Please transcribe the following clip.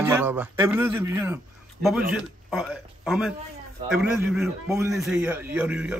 Var abi. Ebru ne diyor biliyorum. Baba diyor, Ahmet, Ebru ne diyor biliyorum. Baba neyse yarıyor.